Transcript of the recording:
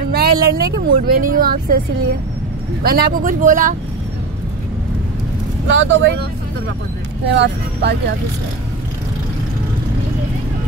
मैं लड़ने के मूड में नहीं हूँ आपसे, इसलिए मैंने आपको कुछ बोला। लाओ तो भाई, मैं बाकी ऑफिस में।